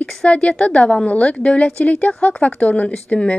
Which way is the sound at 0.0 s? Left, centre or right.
Left.